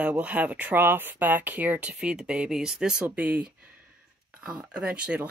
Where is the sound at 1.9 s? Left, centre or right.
Centre.